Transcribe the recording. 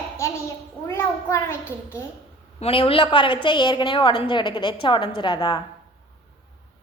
என்னை உள்ள உட்கார வைக்கிறதுக்கு. உன்னை உள்ள உட்கார வச்சா ஏற்கனவே உடஞ்சு கிடக்குது, எச்சா உடஞ்சிராதா?